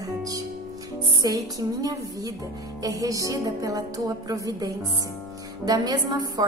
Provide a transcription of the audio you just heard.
Sei que minha vida é regida pela tua providência. Da mesma forma.